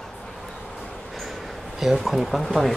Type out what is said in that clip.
에어컨이 빵빵해.